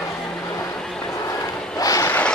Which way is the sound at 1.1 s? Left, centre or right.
Left.